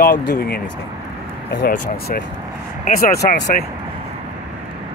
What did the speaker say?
Dog doing anything. That's what I was trying to say. That's what I was trying to say.